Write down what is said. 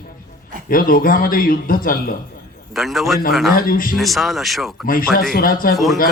या दोघांमध्ये युद्ध चाललं. आणि नवव्या दंडवत प्रणाम. दिवशी निसाल अशोक पदे फोन. महिषासुराचा दुर्गा.